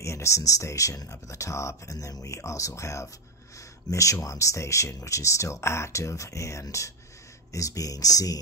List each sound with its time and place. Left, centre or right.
0.0 s speech: left